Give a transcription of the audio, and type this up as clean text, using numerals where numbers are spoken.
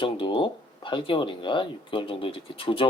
정도, 8개월인가 6개월 정도 이렇게 조정.